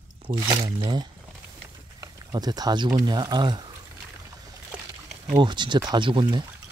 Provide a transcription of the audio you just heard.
보이질 않네. 어때, 다 죽었냐? 아휴. 어우, 진짜 다 죽었네.